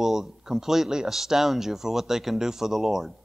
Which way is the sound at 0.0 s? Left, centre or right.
Centre.